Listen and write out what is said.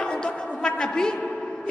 Untuk umat Nabi.